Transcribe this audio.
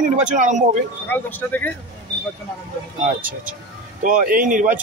নির্বাচন আরম্ভ হবে? সকাল 10টা থেকে নির্বাচন আরম্ভ হবে। আচ্ছা আচ্ছা, তো এই নির্বাচন।